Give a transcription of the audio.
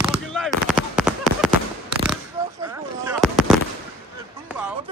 Fucking lijf. Het is wel gek voor. Ja.